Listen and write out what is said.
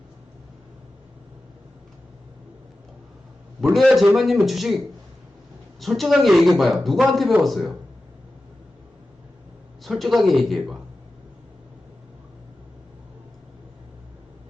몰래야 제마님은 주식 솔직하게 얘기해봐요. 누구한테 배웠어요? 솔직하게 얘기해봐.